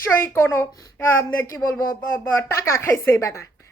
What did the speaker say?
কোনো কি বলবো টাকা খাইছে বেটা।